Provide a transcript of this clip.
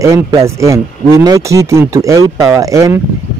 M plus n. We make it into a power m.